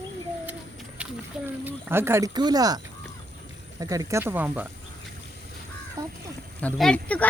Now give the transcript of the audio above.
അത് കടിക്കൂല, അത് കടിക്കാത്ത പാമ്പാ. അത് പോയി. എടുത്തുക്കോ.